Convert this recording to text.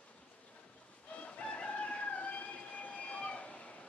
(no speech)